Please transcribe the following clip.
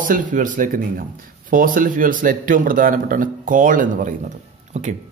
Fossil ഫ്യൂവൽസിലേക്ക് നീങ്ങാം. Fossil ഫ്യൂവൽസിൽ ഏറ്റവും പ്രധാനപ്പെട്ടാണ് call എന്ന് പറയുന്നത്. ഓക്കെ.